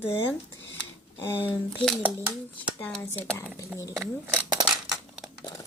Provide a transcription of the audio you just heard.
Aldığım Penny Link, dans eden Penny Link.